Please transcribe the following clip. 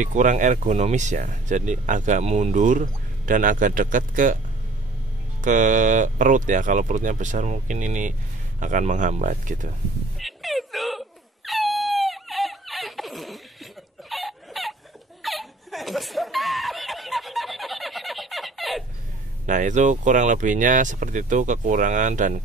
Kurang ergonomis ya, jadi agak mundur dan agak dekat ke perut ya. Kalau perutnya besar mungkin ini akan menghambat gitu. Nah, itu kurang lebihnya seperti itu kekurangan dan